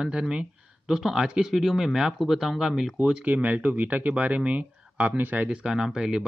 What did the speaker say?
मंथन में। दोस्तों आज के इस वीडियो में मैं आपको बताऊंगा मिल्कोज के मेल्टोवीटा के बारे में। आपने शायद इसका नाम पहले।